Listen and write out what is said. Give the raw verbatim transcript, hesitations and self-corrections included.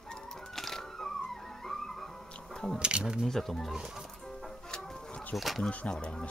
多分同じネジだと思うんだけど、一応確認しながらやりましょう。